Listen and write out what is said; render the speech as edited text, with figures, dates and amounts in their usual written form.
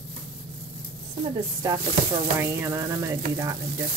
Some of this stuff is for Ryanna, and I'm going to do that in a